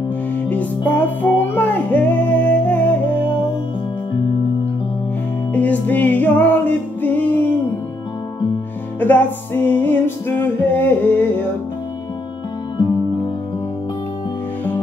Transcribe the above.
It's bad for my health. It's the only thing that seems to help.